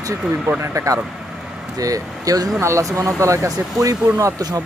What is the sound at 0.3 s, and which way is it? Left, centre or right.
Speech, right.